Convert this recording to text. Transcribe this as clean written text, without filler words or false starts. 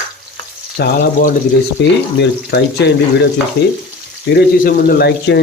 చాలా బాగుంటుంది రెసిపీ, మీరు ట్రై చేయండి. వీడియో చూసే ముందు లైక్ చేయండి.